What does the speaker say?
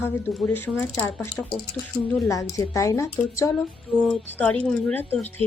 হবে দুপুরের সময় চারপাশটা কত সুন্দর লাগছে, তাই না? তো চলো, তো সরি বন্ধুরা, তো।